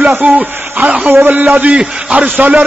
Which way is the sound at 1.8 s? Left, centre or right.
Right.